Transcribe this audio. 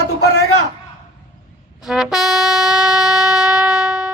ऊपर रहेगा।